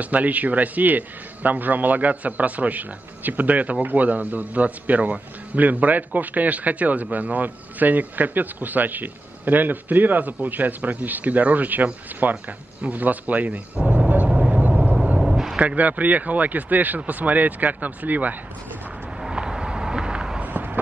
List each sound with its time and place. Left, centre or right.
0.0 s a man's voice: right
13.8 s vehicle: right
15.1 s a sound: centre
15.6 s a man's voice: right
19.2 s vehicle: centre
20.4 s fireworks: right